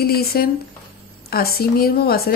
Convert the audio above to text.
Utilicen, así mismo va a ser.